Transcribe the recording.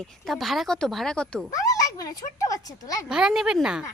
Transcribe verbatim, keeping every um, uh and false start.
তা ভাড়া কত? ভাড়া কত? ভালো লাগবে না, ছোট্ট বাচ্চা তো লাগবে। ভাড়া নেবেন না?